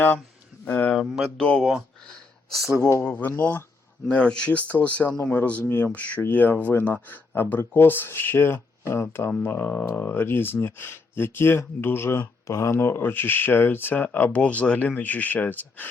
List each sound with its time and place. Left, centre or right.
0.6 s speech: left
0.9 s speech: centre
1.4 s speech: centre
3.0 s speech: left
4.1 s speech: centre; by 12.3 s left
12.5 s speech: left